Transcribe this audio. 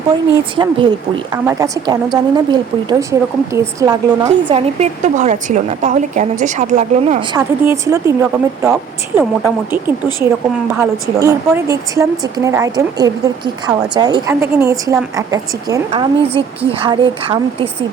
পরে নিয়েছিলাম ভেলপুরি। আমার কাছে কেন জানি না ভেলপুরিটাও সেরকম টেস্ট লাগলো না, কি জানি পেট তো ভরা ছিল না, তাহলে কেন যে স্বাদ লাগলো না। সাথে দিয়েছিল 3 রকমের টক, ছিল মোটামুটি, কিন্তু সেরকম ভালো ছিল না। এরপরে দেখছিলাম চিকেনের আইটেম, এর ভিতর কি খাওয়া যায়। এখান থেকে নিয়েছিলাম একটা চিকেন। আমি যে কি হারে ঘামতেছি।